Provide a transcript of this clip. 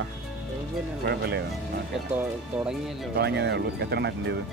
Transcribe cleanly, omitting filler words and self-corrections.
കുഴപ്പമില്ലായിരുന്നു. തുടങ്ങിയതേ ഉള്ളൂ. എത്ര എണ്ണം അറ്റൻഡ് ചെയ്തു?